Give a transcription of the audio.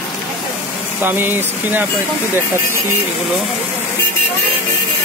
তো আমি স্ক্রিনে আপনার একটু দেখাচ্ছি এগুলো।